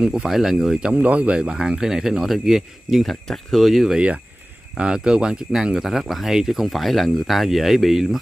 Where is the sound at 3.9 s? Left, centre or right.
Centre.